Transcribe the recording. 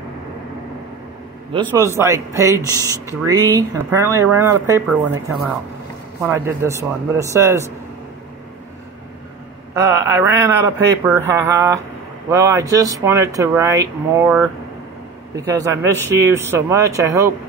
This was like page 3, and apparently I ran out of paper when it came out, when I did this one. But it says, I ran out of paper, haha. Well, I just wanted to write more because I miss you so much. I hope